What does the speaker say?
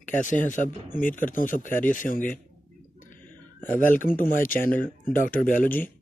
कैसे हैं सब? उम्मीद करता हूँ सब खैरियत से होंगे। Welcome to my channel Doctor Biology।